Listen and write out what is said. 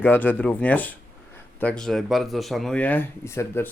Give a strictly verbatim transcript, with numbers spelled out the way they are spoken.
Gadżet również. Także bardzo szanuję i serdecznie.